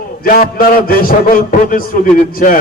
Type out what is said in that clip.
যে আপনারা যে সকল প্রতিশ্রুতি দিচ্ছেন।